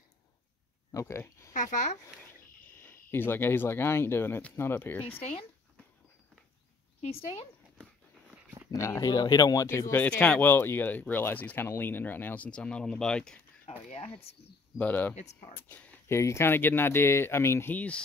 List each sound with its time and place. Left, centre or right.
0.9 s speech: left
2.8 s speech: left
8.7 s speech: left
9.1 s speech: left
9.7 s speech: left
10.0 s speech: centre
12.4 s speech: centre
14.8 s speech: left
16.1 s speech: left
17.7 s speech: centre